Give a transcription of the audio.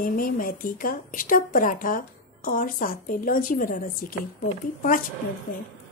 में मेथी का स्टफ पराठा और साथ में लौंजी बनाना सीखें, वो भी 5 मिनट में।